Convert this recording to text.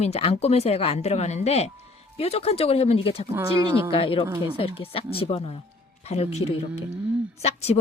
이제 안 꼬매서 얘가 안 들어가는데 뾰족한 쪽으로 하면 이게 자꾸 찔리니까 이렇게 해서 이렇게 싹 집어넣어요. 바늘 귀로 이렇게 싹 집어.